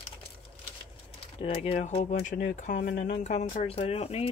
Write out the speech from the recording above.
Did I get a whole bunch of new common and uncommon cards I don't need?